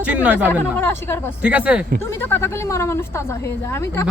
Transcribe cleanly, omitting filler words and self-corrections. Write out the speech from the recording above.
চিহ্নই পাবেন না। অস্বীকার করছো। ঠিক আছে? তুমি তো কথা বলে মরা মানুষ তাজা হয়ে যায়। আমি তো।